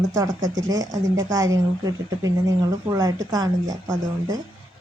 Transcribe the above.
തുടക്കത്തിൽ അതിന്റെ കാര്യങ്ങൾ കേട്ടിട്ട് പിന്നെ നിങ്ങൾ ഫുള്ളായിട്ട് കാണില്ല. അപ്പോൾ അതുകൊണ്ട്.